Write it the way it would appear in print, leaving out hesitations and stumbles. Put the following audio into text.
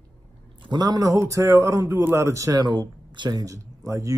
When I'm in a hotel, I don't do a lot of channel changing. Like